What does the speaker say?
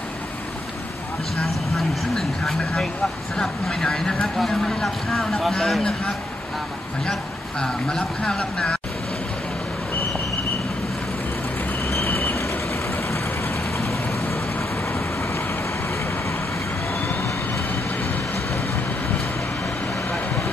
ประชาสัมพันธ์อีกสักหนึ่งครั้งนะครับสำหรับหน่วยไหนนะครับที่ยังไม่ได้รับข้าวรับน้ำนะครับ ขออนุญาตมารับข้าวรับน้ำ